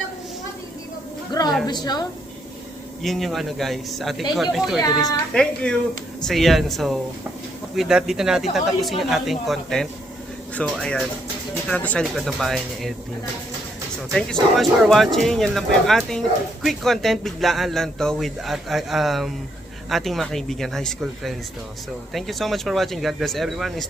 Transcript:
Grabe siya. Yun yung ano guys, ating Thank you, Kuya. content for today's. Thank you! So yan, so with that, dito natin tatapusin yung ating content. So ayan, dito na to sa likod ng bahay ni Edwin. So thank you so much for watching. Yan lang po yung ating quick content. Biglaan lang to with ating mga kaibigan, high school friends to. So thank you so much for watching. God bless everyone.